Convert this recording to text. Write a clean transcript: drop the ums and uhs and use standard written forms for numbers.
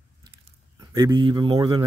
Maybe even more than